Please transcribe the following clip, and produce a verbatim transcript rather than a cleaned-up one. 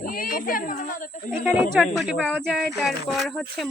এখানে চটপটি পাওয়া যায়, তারপর হচ্ছে।